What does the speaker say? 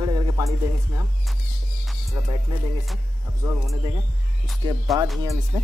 थोड़ा करके पानी देंगे इसमें, हम थोड़ा बैठने देंगे, इसे अब्जॉर्ब होने देंगे। उसके बाद ही हम इसमें।